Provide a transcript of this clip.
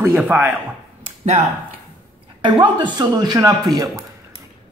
Nucleophile. Now, I wrote the solution up for you.